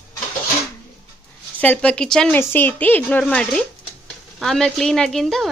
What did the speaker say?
ಸ್ವಲ್ಪ kitchen Messi ಐತಿ, ignore ಮಾಡಿರಿ. ಆಮೇಲೆ ಕ್ಲೀನಾಗಿಂದ.